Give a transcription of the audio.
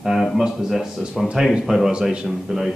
Must possess a spontaneous polarization below